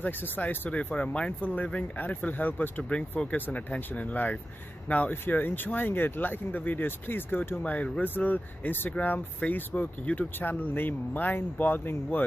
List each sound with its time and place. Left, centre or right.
0.0 s speech: left
7.6 s speech: centre